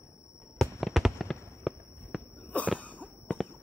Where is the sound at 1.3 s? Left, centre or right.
Centre.